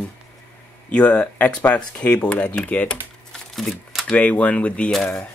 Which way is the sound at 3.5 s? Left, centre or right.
Centre.